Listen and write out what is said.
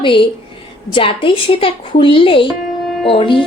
যাতে সেটা খুললেই অনেক।